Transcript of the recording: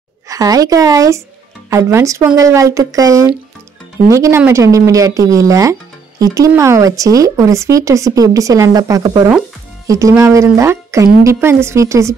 Hi guys, advance Pongal வாழ்த்துக்கள். இன்றைக்கி நம்ம ட்ரெண்டி மீடியா டிவியில் இட்லி மாவை வச்சு ஒரு ஸ்வீட் ரெசிபி எப்படி செய்யலான்னு தான் பார்க்க போகிறோம். இட்லி மாவு இருந்தால் கண்டிப்பாக இந்த ஸ்வீட் ரெசிபி.